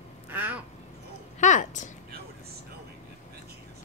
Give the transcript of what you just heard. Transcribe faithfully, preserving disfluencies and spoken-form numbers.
Hat. Now it is snowing and Benji is.